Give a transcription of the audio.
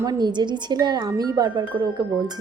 আমার নিজেরই ছেলে আর আমিই বারবার করে ওকে বলছি।